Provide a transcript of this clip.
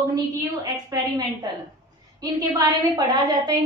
Cognitive experimental, इनके बारे में पढ़ा जाता है।